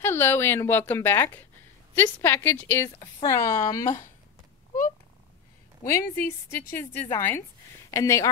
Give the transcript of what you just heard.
Hello and welcome back. This package is from Whimsy Stitches Designs, and they are